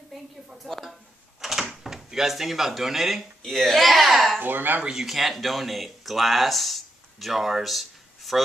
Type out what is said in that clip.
Thank you for telling me. You guys thinking about donating? Yeah. Yeah. Well, remember, you can't donate glass, jars, frozen.